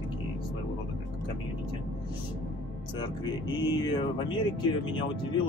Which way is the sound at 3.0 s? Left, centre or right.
Centre.